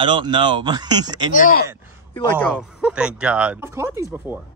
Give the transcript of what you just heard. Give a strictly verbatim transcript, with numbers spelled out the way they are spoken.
I don't know, but he's in your Oh! hand. Oh, He let go. thank God. I've caught these before.